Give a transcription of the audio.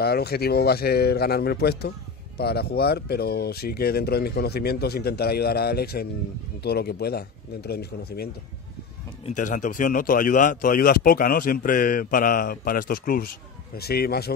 El objetivo va a ser ganarme el puesto para jugar, pero sí que dentro de mis conocimientos intentaré ayudar a Alex en todo lo que pueda, dentro de mis conocimientos. Interesante opción, ¿no? Toda ayuda es poca, ¿no? Siempre para estos clubs. Pues sí, más o